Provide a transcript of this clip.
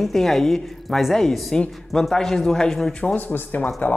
Aí, mas é isso, hein? Vantagens do Redmi Note 11, você tem uma tela